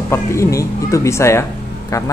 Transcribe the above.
Seperti ini itu bisa ya, karena